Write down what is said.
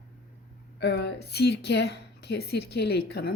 Sirkeyle yıkanın.